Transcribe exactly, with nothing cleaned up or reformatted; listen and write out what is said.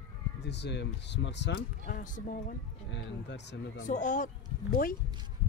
This is a small son, Uh, small one. And that's another one. So All boy.